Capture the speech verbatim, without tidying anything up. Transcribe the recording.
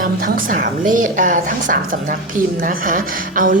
นำทั้ง สาม เลขทั้ง สาม สำนักพิมพ์นะคะ เอา